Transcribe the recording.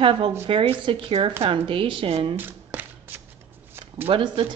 Have a very secure foundation. What is the